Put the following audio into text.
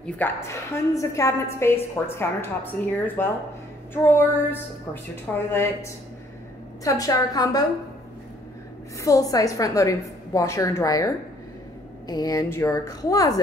You've got tons of cabinet space, quartz countertops in here as well. Drawers, of course your toilet, tub shower combo, full-size front loading washer and dryer, and your closet.